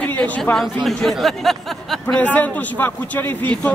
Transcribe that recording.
Și va învinge prezentul și va cuceri viitorul.